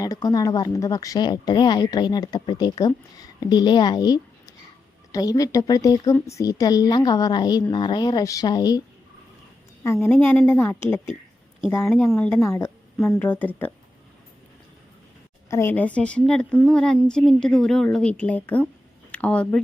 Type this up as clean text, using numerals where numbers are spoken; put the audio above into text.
എടുക്കുമെന്നാണ് പറഞ്ഞത്. പക്ഷേ 8:30 ആയി ട്രെയിൻ എടുത്തപ്പോഴത്തേക്കും ഡിലേ ആയി. ട്രെയിൻ വിട്ടപ്പോഴത്തേക്കും സീറ്റെല്ലാം കവറായി, നിറയെ റഷായി. അങ്ങനെ ഞാൻ എന്റെ നാട്ടിലെത്തി. ഇതാണ് ഞങ്ങളുടെ നാട്, മൺട്രോത്തുരുത്ത്. റെയിൽവേ സ്റ്റേഷന്റെ അടുത്തുനിന്ന് ഒരു 5 മിനിറ്റ് ദൂരമേ ഉള്ളൂ വീട്ടിലേക്ക്. ഓവർബ്രിഡ്ജ്.